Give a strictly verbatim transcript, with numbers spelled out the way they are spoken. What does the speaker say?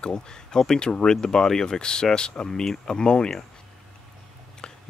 Helping to rid the body of excess ammonia.